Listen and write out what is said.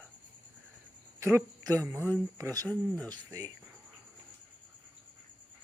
तृप्त मन प्रसन्न असते.